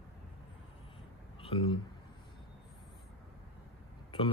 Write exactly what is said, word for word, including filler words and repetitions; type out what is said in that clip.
很专门。